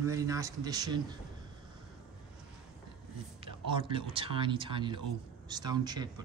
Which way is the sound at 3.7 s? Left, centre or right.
Centre.